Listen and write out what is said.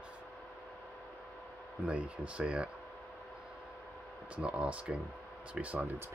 And there you can see it. It's not asking to be signed into